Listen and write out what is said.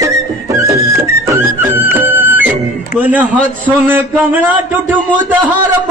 बन हाथ सोने कंगना टुटमुत हार।